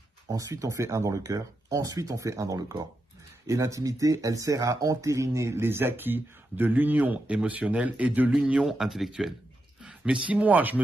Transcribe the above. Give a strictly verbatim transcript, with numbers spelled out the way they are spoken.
Ensuite, on fait un dans le cœur. Ensuite, on fait un dans le corps. Et l'intimité, elle sert à entériner les acquis de l'union émotionnelle et de l'union intellectuelle. Mais si moi, je me